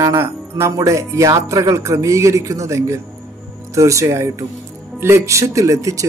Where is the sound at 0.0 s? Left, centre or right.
Right.